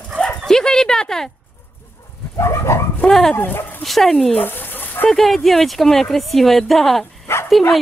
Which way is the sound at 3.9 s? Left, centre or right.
Centre.